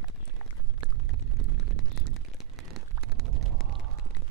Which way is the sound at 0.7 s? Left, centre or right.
Right.